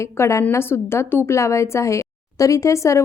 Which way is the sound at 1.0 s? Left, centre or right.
Left.